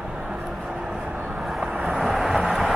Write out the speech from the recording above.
(no speech)